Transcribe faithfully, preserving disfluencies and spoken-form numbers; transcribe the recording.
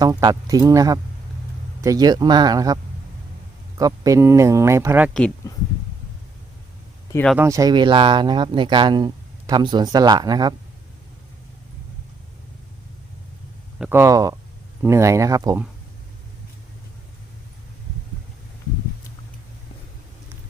ต้องตัดทิ้งนะครับ จะเยอะมากนะครับ ก็เป็นหนึ่งในภารกิจ ที่เราต้องใช้เวลานะครับในการทำสวนสละนะครับ แล้วก็เหนื่อยนะครับผม